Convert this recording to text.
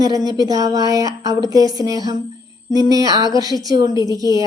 നിറഞ്ഞ പിതാവായ അവിടുത്തെ സ്നേഹം നിന്നെ ആകർഷിച്ചുകൊണ്ടിരിക്കുകയാണ്.